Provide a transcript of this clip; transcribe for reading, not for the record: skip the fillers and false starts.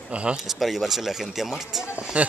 Es para llevarse a la gente a Marte.